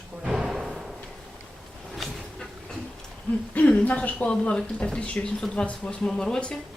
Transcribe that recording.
Школи. Наша школа була відкрита в 1828 році.